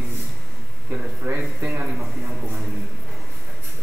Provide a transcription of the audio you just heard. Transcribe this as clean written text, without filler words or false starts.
Que les proyecten animación como en.